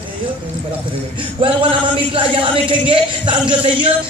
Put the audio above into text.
Gwen wana mamikla yala mekenge, tangge seye.